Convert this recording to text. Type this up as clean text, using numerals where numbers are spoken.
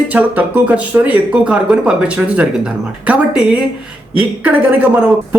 చాలా తక్కువ ఖర్చుతోనే ఎక్కువ కార్గోని పంపించడం జరిగింది అనమాట. కాబట్టి ఇక్కడ కనుక మనం